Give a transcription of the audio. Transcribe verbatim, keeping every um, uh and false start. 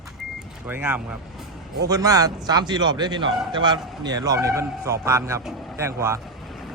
สวยงามครับ โอ้เพิ่นมาสามสี่รอบเด้พี่น้องแต่ว่าเนี่ยรอบนี้เพิ่นสอบผ่านครับแข้งขวา